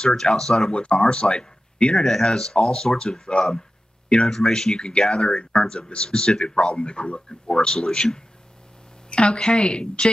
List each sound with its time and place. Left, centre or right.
0.0 s speech: centre
0.7 s speech: left
2.0 s speech: centre